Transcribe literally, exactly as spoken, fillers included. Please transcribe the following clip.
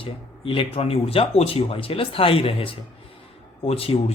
છે. ઇલેક્ટ્રોનની ઉર્જા ઓછી હોય છે એટલે સ્થાયી રહે છે, ઓછી ઉર્જા.